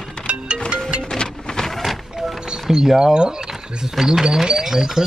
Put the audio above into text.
Yo, this is for you, gang. Merry Christmas.